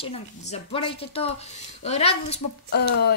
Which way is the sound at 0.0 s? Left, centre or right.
Centre.